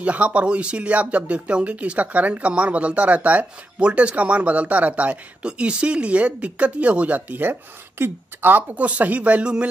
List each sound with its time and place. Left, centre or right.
0.0 s a woman's voice: right
8.7 s speech: right